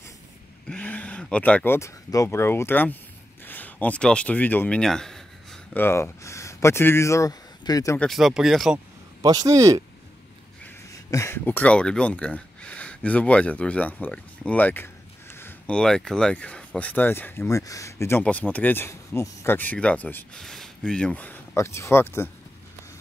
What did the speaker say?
Вот так вот. Доброе утро. Он сказал, что видел меня по телевизору перед тем, как сюда приехал. Пошли! Украл ребенка. Не забывайте, друзья, вот так, лайк, лайк, лайк поставить. И мы идем посмотреть, ну, как всегда, то есть видим артефакты.